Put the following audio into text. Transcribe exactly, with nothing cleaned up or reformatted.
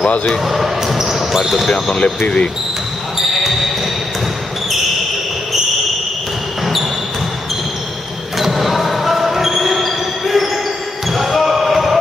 Βάζει, θα πάρει το screen από τον Λεπτίδη.